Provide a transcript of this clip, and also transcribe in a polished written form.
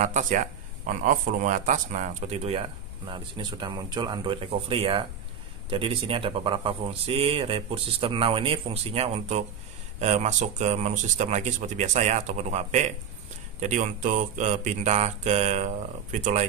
Atas ya, on off volume atas. Nah, seperti itu ya. Nah, di sini sudah muncul Android Recovery ya. Jadi di sini ada beberapa fungsi. Reboot System Now ini fungsinya untuk masuk ke menu sistem lagi seperti biasa ya, atau menu HP. Jadi untuk pindah ke fitur lain.